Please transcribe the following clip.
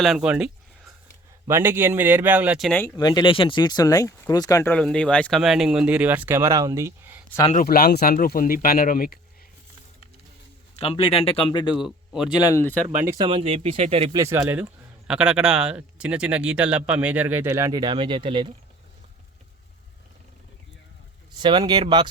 అనుకోండి. బండికి ఎనిమిది ఎయిర్ బ్యాగులు వచ్చినాయి, వెంటిలేషన్ సీట్స్ ఉన్నాయి, క్రూజ్ కంట్రోల్ ఉంది, వాయిస్ కమాండింగ్ ఉంది, రివర్స్ కెమెరా ఉంది, sun roof, long sun roof ఉంది, పానరోమిక్. కంప్లీట్ అంటే కంప్లీట్ ఒరిజినల్ ఉంది సార్. బండికి సంబంధించి ఏ పీస్ అయితే రిప్లేస్ కాలేదు. అక్కడక్కడ చిన్న చిన్న గీతలు తప్ప మేజర్గా అయితే ఎలాంటి డ్యామేజ్ అయితే లేదు. Seven gear box.